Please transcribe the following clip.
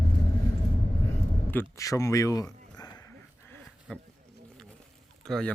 จุดชมวิว ครับ ก็ยัง